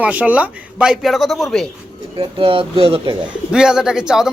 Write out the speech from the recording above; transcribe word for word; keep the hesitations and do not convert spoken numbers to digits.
মার্শাল্লাহ। ভাই, পেয়ারা কত পড়বে? এই পেয়ারটা দুই হাজার টাকা। দুই হাজার টাকা চাওয়া দাম।